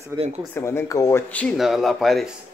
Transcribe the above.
Să vedem cum se mănâncă o cină la Paris.